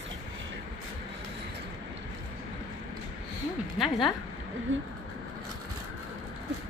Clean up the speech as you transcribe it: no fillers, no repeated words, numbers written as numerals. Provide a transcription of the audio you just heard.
Nice, huh? Mm-hmm.